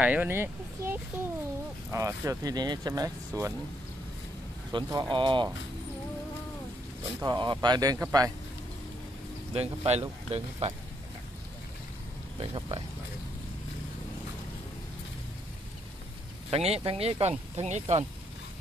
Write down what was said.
ไหนวันนี้ เที่ยวที่นี้ อ๋อเที่ยวที่นี้ใช่ไหมสวนทอ สวนทอไปเดินเข้าไป เดินเข้าไปลูกเดินเข้าไป เดินเข้าไป ทางนี้ทางนี้ก่อนทางนี้ก่อน